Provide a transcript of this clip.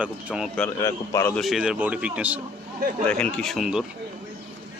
খুব চমৎকার, এরা খুব পারদর্শী, এদের বডি ফিটনেস দেখেন কি সুন্দর।